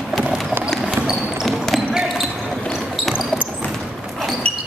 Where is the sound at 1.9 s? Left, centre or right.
Centre.